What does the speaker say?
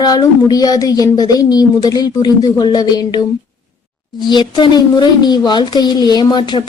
யாராலும் முடியாது என்பதை நீ முதலில் புரிந்து கொள்ள வேண்டும். எத்தனை முறை நீ வாழ்க்கையில் ஏமாற்ற.